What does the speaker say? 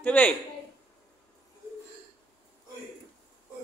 Tiếp đi.